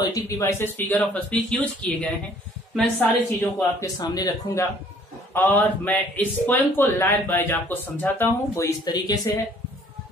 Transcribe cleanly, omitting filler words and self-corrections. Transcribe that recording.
Poetic devices, figure of speech use किए गए हैं। मैं सारे चीजों को आपके सामने रखूंगा और मैं इस पोएम को लाइन वाइज आपको समझाता हूं। वो इस तरीके से है।